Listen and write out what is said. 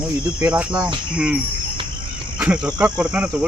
ಇದು ಫೇಲ್ ಆತ್ಲ. ರೊಕ್ಕ ಕೊಡ್ತಾನ ತಗೋ.